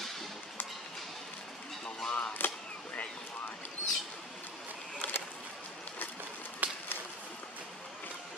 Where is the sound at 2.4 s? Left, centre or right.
Left.